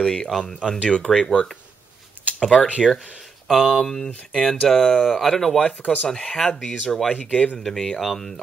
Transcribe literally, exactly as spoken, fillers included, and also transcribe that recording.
Really um, undo a great work of art here. Um, and uh, I don't know why Fukosan had these or why he gave them to me. Um,